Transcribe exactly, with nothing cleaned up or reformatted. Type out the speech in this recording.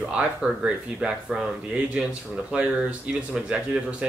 I've heard great feedback from the agents, from the players, even some executives were saying.